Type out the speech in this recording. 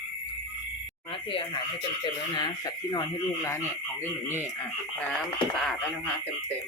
มาเทอาหารให้เต็มๆแล้วนะจัดที่นอนให้ลูกแล้วเนี่ยของเล่นอยู่นี่อ่ะน้ำสะอาดแล้วนะคะ เต็มๆ